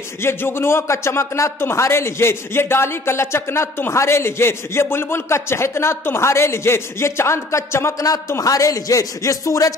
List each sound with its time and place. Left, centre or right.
0.2 s a man's voice: left